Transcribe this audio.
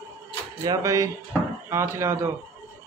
या भाई हाथ हिला दो।